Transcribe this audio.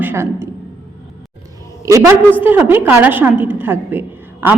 শান্তি। এবার বুঝতে হবে কারা শান্তিতে থাকবে।